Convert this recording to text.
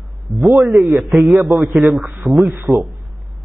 Более требователен к смыслу.